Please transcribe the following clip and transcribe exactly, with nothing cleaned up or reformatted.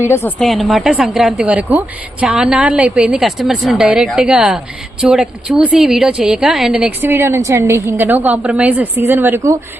Videos వస్తాయి అన్నమాట సంక్రాంతి వరకు. చాలా అయిపోయింది కస్టమర్స్ ని డైరెక్ట్ గా చూడ చూసి వీడియో చేయక. And next video నుంచి అండి, ఇంకా no compromise, season వరకు.